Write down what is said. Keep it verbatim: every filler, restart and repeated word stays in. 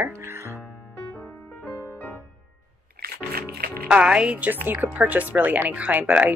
I just, you could purchase really any kind, but I